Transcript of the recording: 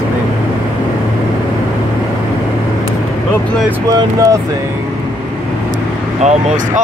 A place where nothing, almost